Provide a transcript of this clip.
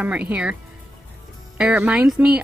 Right here. It reminds me